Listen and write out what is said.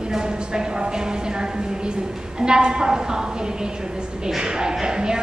With respect to our families and our communities, and that's part of the complicated nature of this debate, right? That